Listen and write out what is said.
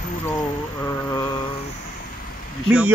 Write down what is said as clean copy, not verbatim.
Uno, diciamo.